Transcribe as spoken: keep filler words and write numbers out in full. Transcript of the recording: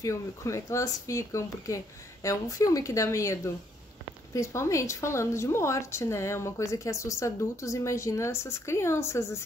Filme, como é que elas ficam, porque é um filme que dá medo. Principalmente falando de morte, né? Uma coisa que assusta adultos, imagina essas crianças, assim.